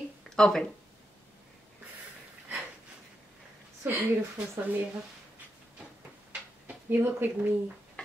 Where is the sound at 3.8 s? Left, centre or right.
Right.